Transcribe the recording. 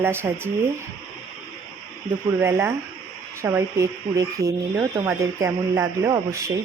সাজিয়ে দুপুরবেলা সবাই পেট পুড়ে খেয়ে নিল। তোমাদের কেমন লাগলো অবশ্যই।